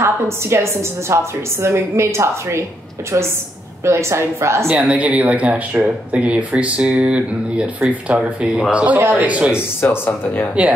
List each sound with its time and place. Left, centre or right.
0.0 s a woman's voice: right
3.8 s a woman's voice: right
4.6 s speech: right
9.1 s speech: right
10.0 s speech: left